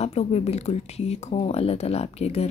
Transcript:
आप लोग भी बिल्कुल ठीक हों। अल्लाह ताला आपके घर।